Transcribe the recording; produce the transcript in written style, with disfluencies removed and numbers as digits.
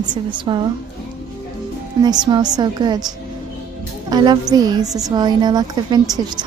As well, and they smell so good. I love these as well, you know, like the vintage.